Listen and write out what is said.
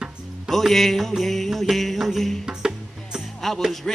Oh yeah, oh yeah, oh yeah, oh yeah. I was